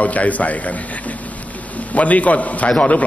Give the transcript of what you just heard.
เอาใจใส่กัน วันนี้ก็ถ่ายทอดหรือเปล่า